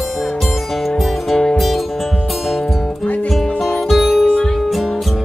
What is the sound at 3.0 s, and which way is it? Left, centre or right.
Music, left.